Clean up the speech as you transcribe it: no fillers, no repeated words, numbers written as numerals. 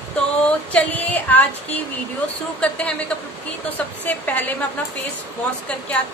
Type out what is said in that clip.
तो चलिए आज की वीडियो शुरू करते हैं मेकअप लुक की। तो सबसे पहले मैं अपना फेस वॉश करके आती।